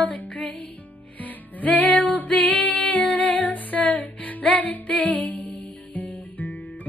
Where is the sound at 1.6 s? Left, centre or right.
Left.